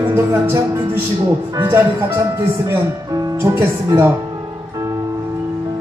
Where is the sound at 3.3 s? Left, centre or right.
Right.